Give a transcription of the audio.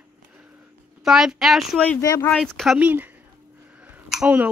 5 asteroid vampires coming. Oh no.